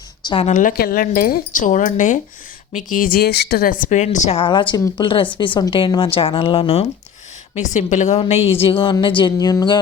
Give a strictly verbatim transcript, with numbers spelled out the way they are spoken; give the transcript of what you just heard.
ఛానల్లోకి వెళ్ళండి, చూడండి. మీకు ఈజియెస్ట్ రెసిపీ అండి. చాలా సింపుల్ రెసిపీస్ ఉంటాయండి మన ఛానల్లోను. మీకు సింపుల్గా ఉన్నాయి, ఈజీగా ఉన్నాయి, జెన్యున్గా.